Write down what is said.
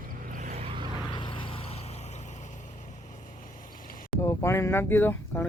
તો પાણી નાખી દીધો, કારણ.